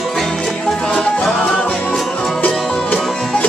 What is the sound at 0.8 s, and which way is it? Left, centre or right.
Music, left.